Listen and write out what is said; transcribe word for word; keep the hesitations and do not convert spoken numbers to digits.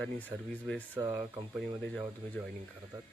आणि service base कंपनीमध्ये जेव्हा तुम्ही जॉईनिंग करतात.